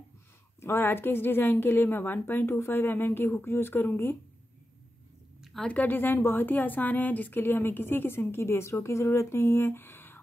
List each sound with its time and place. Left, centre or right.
0.6 s a woman's voice: left
5.4 s a sound: centre
5.7 s a woman's voice: left